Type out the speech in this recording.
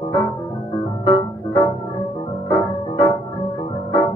(no speech)